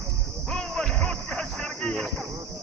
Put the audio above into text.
هو الحوت في الشرقية.